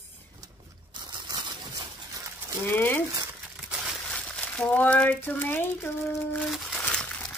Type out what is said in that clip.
And 4 tomatoes.